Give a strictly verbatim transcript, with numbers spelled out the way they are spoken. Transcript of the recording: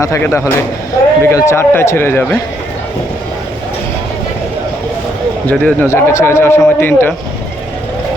থাকে তাহলে বিকাল চারটায় ছেড়ে যাবে, যদিও নৌযানটি ছেড়ে যাওয়ার সময় তিনটা।